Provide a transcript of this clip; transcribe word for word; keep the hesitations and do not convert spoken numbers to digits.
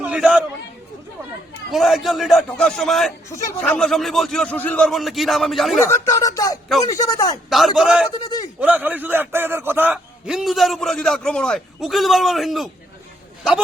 Leader, কোন একজন leader ঢোকার সময় সামনাসামনি বলছিল সুশীল বর্মন কি নাম আমি জানি না। তারপরে ওরা খালি শুধু একটা এদের কথা, হিন্দুদের উপরে যদি আক্রমণ হয়, উকিল বর্মন হিন্দু।